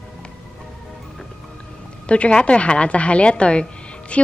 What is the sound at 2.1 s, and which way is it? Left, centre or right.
A woman's voice, left.